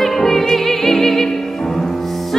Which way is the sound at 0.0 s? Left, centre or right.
Centre.